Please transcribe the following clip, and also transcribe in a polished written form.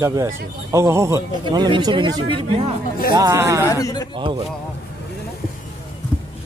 যাবি আছো। হৈ গ'ল, হৈ গ'ল। নহ'লে নিচুবি, নিচুবি। হৈ গ'ল।